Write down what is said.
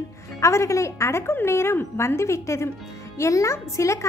அவர்களை அடக்கும் நேரம் வந்துவிட்டது. எல்லாம் சில.